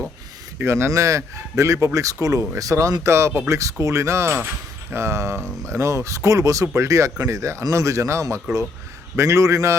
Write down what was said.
ಈಗ ನಿನ್ನೆ Delhi public school, ಹೆಸರಾಂತ ಪಬ್ಲಿಕ್ ಸ್ಕೂಲಿನ ಏನೋ ಸ್ಕೂಲ್ ಬಸ್ಸು ಪಲ್ಟಿ ಹಾಕ್ಕೊಂಡಿದೆ. 11 ಜನ ಮಕ್ಕಳು. ಬೆಂಗಳೂರಿನ.